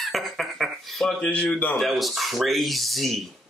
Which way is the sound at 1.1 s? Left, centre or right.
Centre.